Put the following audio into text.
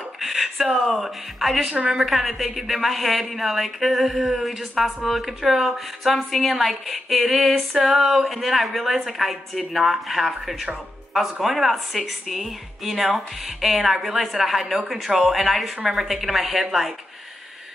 So I just remember kind of thinking in my head, you know, like, we just lost a little control. So I'm singing like, it is so, and then I realized like I did not have control. I was going about 60, you know, and I realized that I had no control. And I just remember thinking in my head, like,